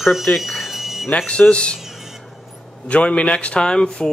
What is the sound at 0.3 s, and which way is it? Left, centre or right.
Speech, left.